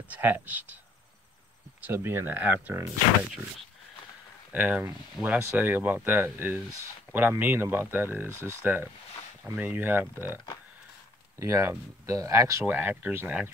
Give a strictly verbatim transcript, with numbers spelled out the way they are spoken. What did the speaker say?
Attached to being an actor in this matrix. And what I say about that is, what I mean about that is, is that, I mean, you have the, you have the actual actors and actresses.